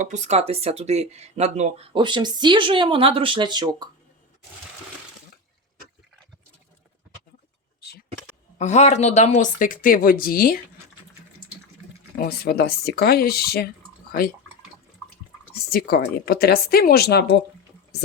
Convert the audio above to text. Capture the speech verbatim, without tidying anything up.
Опускатися туди на дно. В общем, сіжуємо на друшлячок. Гарно дамо стекти воді. Ось вода стікає ще, хай стікає. Потрясти можна або